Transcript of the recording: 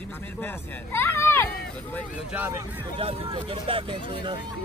Made a pass yet. Good job, TJ. Get it back, Angelina.